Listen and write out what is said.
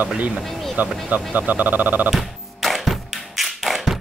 รอเบอรี่มันสตรอเบอรี่สตรอ